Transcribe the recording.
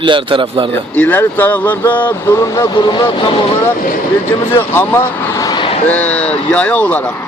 İleri taraflarda? İleri taraflarda durum ne durumda tam olarak bilgimiz yok ama yaya olarak.